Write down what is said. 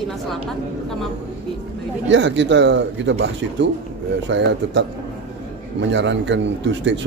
Cina Selatan sama Biden? Ya, kita bahas itu. Saya tetap menyarankan two state.